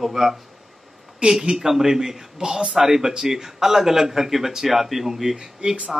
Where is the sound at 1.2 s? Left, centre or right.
Centre.